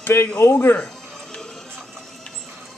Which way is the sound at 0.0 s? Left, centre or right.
Left.